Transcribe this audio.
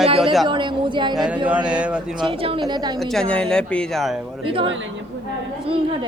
ပြောကြ ပြောတယ်ငိုစရာတွေလည်းပြောတယ်ချစ်ကြောင်းတွေလည်းတိုင်ပင် အကြံဉာဏ်လည်းပေးကြတယ်ပေါ့အဲ့လို ပြီးတော့ ဟုတ်တယ်။